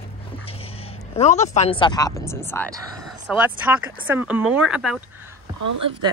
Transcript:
And all the fun stuff happens inside. So let's talk some more about all of this.